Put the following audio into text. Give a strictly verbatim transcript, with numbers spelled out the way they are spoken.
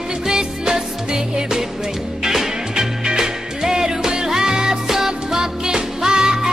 The Christmas spirit ring. Later we'll have some pumpkin pie.